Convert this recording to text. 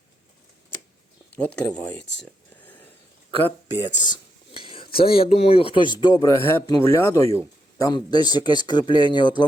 Відкривається. Капець. Це, я думаю, хтось добре гепнув лядою. Там десь якесь кріплення.